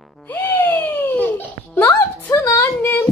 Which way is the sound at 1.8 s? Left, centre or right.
Left.